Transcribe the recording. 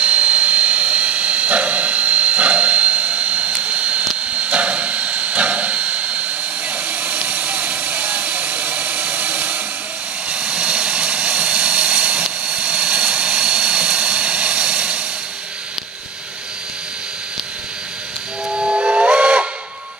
(no speech)